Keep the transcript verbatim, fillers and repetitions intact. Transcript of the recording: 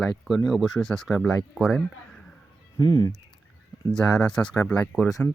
Like করেনি, অবশ্যই subscribe like করেন। হুম, যারা সাবস্ক্রাইব লাইক করেছেন।